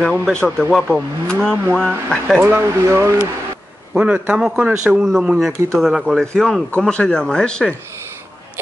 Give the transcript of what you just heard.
Un besote, guapo. Mua, mua. Hola, Uriol. Bueno, estamos con el segundo muñequito de la colección. ¿Cómo se llama ese?